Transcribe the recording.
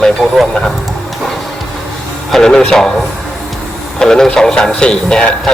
ไมค์ผู้ร่วมนะครับ ฮัลโหล12ฮัลโหล1234นะฮะถ้า